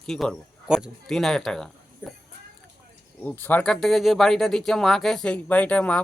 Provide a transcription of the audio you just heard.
কী করবো? 3000 টাকা সরকার থেকে যে বাড়িটা দিচ্ছে মাকে, সেই বাড়িটা মা।